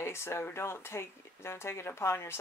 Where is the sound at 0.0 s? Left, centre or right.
Left.